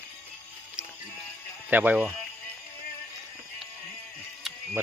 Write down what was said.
แซ่บไว้บ่